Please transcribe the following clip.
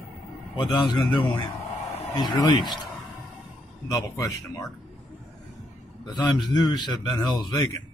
What Don's going to do when he's released? Double question mark. The Times News said Benhil is vacant.